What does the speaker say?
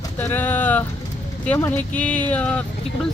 तर ते म्हणे की तिकडून.